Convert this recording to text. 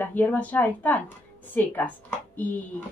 Las hierbas ya están secas y